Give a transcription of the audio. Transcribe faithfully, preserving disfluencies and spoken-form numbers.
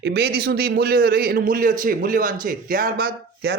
એ બે દી સુધી મૂલ્ય રહી, એનું મૂલ્ય છે, મૂલ્યવાન છે. ત્યારબાદ ત્યાર.